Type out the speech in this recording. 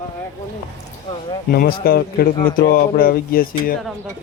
નમસ્કાર ખેડૂત મિત્રો, આપણે આવી ગયા છીએ.